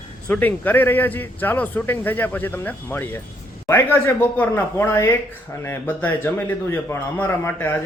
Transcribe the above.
Shooting કરી રહ્યા છીએ. ચાલો, શૂટિંગ થઈ જાય પછી તમને મળીએ. વાગ્યા છે બપોરના 12:45 અને બધાએ જમી લીધું છે, પણ અમારા માટે આજે.